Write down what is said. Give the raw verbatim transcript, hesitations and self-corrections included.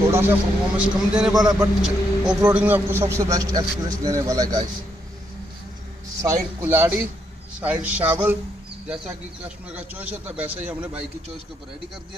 थोड़ा सा परफॉर्मेंस कम देने वाला है, but off roading में आपको सबसे बेस्ट एक्सपीरियंस देने वाला है गाइस। साइड कुल्हाड़ी, साइड शावल, जैसा कि कस्टमर का चॉइस होता है वैसा ही हमने भाई की चॉइस के ऊपर रेडी कर दिया।